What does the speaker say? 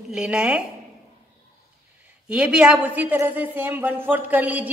लेना है। ये भी आप उसी तरह से सेम 1/4 कर लीजिए।